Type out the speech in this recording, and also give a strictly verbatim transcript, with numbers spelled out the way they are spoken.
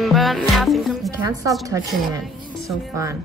I can't stop touching it. It's so fun.